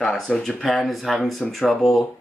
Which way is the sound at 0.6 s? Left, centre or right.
Centre.